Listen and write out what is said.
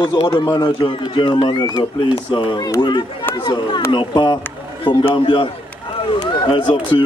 Those other manager, the general manager, please, really, it's Pa from Gambia. Hands up to you.